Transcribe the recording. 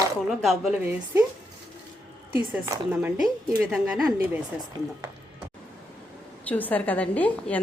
పాకంలో గవ్వలు వేసి తీసేసుకుందామండి. ఈ విధంగానే అన్నీ వేసేసుకుందాం. చూసారు కదండి.